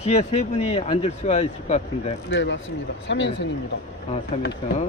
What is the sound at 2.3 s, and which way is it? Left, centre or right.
Speech, left.